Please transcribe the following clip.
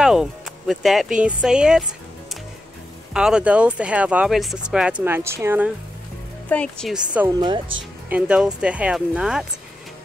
So, with that being said, all of those that have already subscribed to my channel, thank you so much. And those that have not,